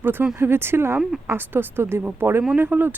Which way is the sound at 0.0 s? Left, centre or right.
Right.